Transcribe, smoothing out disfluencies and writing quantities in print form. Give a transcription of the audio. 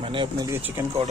मैंने अपने लिए चिकन का ऑर्डर।